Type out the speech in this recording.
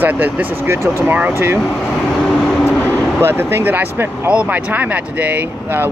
This is good till tomorrow too. But the thing that I spent all of my time at today